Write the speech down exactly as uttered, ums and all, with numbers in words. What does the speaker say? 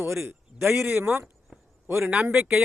ஒரு தைரியமும் ஒரு நம்பிக்கையும்.